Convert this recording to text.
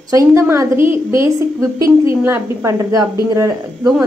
So இந்த மாதிரி பேசிக் whipping க்ரீம்லாம் எப்படி பண்ணுறது அப்படிங்கிறதும்.